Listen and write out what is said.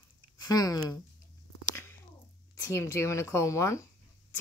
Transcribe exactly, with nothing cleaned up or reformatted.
Hmm. Team Jamie Nicole one.